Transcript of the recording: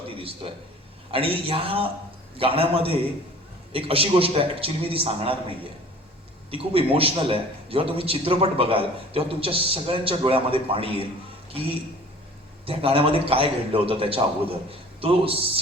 दिसतोय. आणि ह्या गाण्यामध्ये एक अशी गोष्ट आहे, ॲक्च्युली मी ती सांगणार नाही आहे, ती खूप इमोशनल आहे. जेव्हा तुम्ही चित्रपट बघाल तेव्हा तुमच्या सगळ्यांच्या डोळ्यामध्ये पाणी येईल की त्या गाण्यामध्ये काय घडलं होतं त्याच्या अगोदर तो.